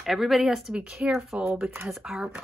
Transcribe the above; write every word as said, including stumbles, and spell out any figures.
Everybody has to be careful because our